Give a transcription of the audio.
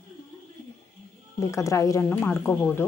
ಬೇಕಾದರೆ ಐರನ್ನು ಮಾಡ್ಕೋಬೋದು.